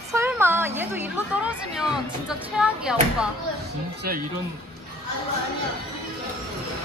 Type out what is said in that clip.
설마 얘도 일로 떨어지면 진짜 최악이야, 오빠. 진짜 이런.